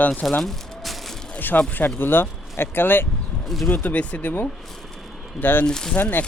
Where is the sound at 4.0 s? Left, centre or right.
Left.